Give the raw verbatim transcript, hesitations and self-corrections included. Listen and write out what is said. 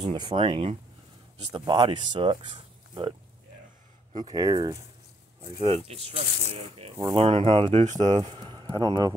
In the frame. Just the body sucks, but Yeah. who cares? Like I said, It's structurally okay. We're learning how to do stuff. I don't know if